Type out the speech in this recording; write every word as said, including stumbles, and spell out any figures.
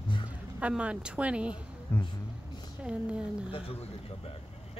I'm on twenty, Mm-hmm. and then uh, That's a really good comeback.